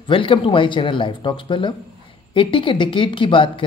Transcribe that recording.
Welcome to my channel life talks by love. 80 के decade की बात।